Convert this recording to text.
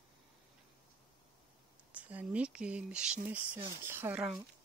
За, нэг ийм ширнээс болохоор.